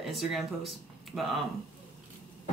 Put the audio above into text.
Instagram post. But.